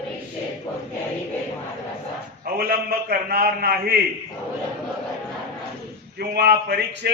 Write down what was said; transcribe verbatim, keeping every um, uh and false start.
अवलंब करणार नाही किंवा परीक्षेत.